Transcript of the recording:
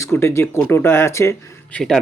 বিস্কুটের যে কোটোটা আছে সেটা।